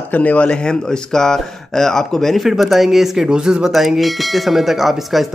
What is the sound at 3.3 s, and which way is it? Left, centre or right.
Speech, right.